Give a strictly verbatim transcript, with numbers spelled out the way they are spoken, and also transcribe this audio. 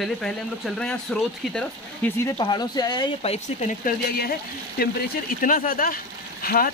पहले पहले हम लोग चल रहे हैं यहाँ स्रोत की तरफ। ये सीधे पहाड़ों से आया है, ये पाइप से कनेक्ट कर दिया गया है। टेम्परेचर इतना ज़्यादा, हाथ।